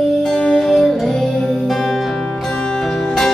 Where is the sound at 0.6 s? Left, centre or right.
Centre.